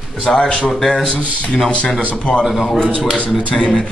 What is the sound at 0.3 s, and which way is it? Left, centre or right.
Speech, left.